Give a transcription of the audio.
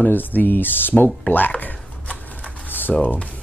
Is the smoke black. So.